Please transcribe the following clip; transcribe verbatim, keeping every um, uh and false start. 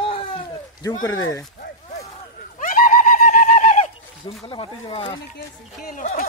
Zoom କରିଦେ। Zoom କଲେ ଫାଟିଯିବା।